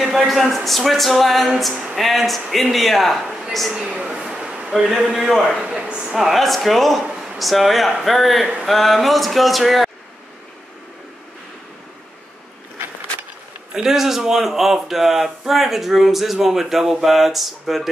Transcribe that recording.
Pakistan, Switzerland, and India. I live in New York. Oh, you live in New York? Yes. Oh, that's cool. So yeah, very multicultural here. And this is one of the private rooms. This one with double beds, but